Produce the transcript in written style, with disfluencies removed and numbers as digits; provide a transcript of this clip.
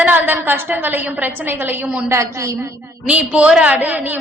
அதனால் தான் கஷ்டங்களையும் பிரச்சனைகளையும் உண்டாக்கி நீ போராடு, நீ